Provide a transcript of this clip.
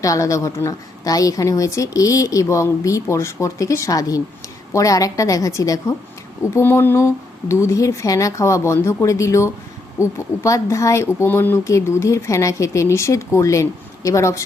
আলাদা ঘটনা। তাই এখানে হয়েছে এ এবং বি পরস্পর থেকে স্বাধীন। পরে আর একটা দেখাচ্ছি, দেখো, উপমন্যু দুধের ফেনা খাওয়া বন্ধ করে দিল। উপাধ্যায় উপমন্যুকে দুধের ফেনা খেতে নিষেধ করলেন। এবার অপশন।